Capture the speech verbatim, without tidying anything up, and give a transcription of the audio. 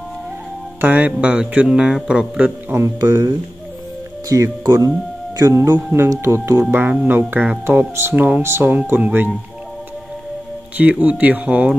តែបើជនណាប្រព្រឹត្តអំពើជាគុណ ជននោះនឹងទទួលបាននូវការតបស្នងសងគុណវិញ។ ជាឧទាហរណ៍។